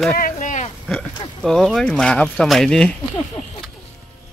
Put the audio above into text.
เลย โอ้ยหมาสมัยนี้